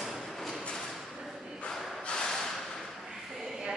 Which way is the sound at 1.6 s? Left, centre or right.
Centre.